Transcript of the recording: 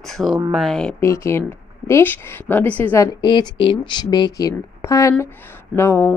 To my baking dish. Now this is an 8-inch baking pan. Now